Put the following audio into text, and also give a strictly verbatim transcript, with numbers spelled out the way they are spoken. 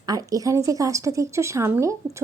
আর এখানে যে গাছটা দেখছো সামনে।